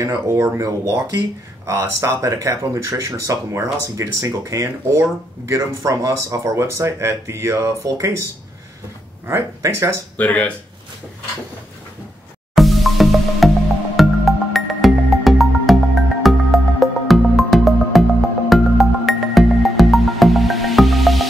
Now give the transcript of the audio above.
Or Milwaukee, stop at a Capital Nutrition or Supplement Warehouse and get a single can, or get them from us off our website at the full case. All right, thanks, guys. Later, guys.